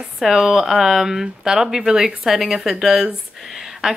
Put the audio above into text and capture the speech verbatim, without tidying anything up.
So um, that'll be really exciting if it does.